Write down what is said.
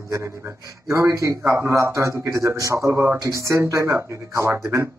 জেনে নেবেন। এভাবে কি আপনার রাতটা হয়তো কেটে যাবে। সকালবেলা ঠিক সেম টাইমে আপনি ওকে খাবার দেবেন।